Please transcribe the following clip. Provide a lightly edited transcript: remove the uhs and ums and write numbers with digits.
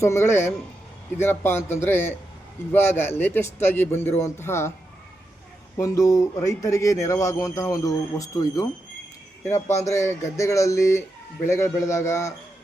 ಸ್ವಾಮಿಗಳೇ, ಇದೇನಪ್ಪ ಅಂತಂದರೆ ಇವಾಗ ಲೇಟೆಸ್ಟಾಗಿ ಬಂದಿರುವಂತಹ ಒಂದು ರೈತರಿಗೆ ನೆರವಾಗುವಂತಹ ಒಂದು ವಸ್ತು ಇದು. ಏನಪ್ಪ ಅಂದರೆ ಗದ್ದೆಗಳಲ್ಲಿ ಬೆಳೆಗಳು ಬೆಳೆದಾಗ.